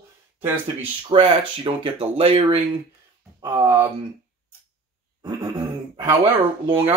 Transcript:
Tends to be scratched. You don't get the layering. However, Long